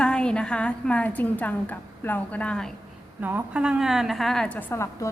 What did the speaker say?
นะคะมาจริงจังกับเราก็ได้เนาะพลังงานนะคะอาจจะสลับตัว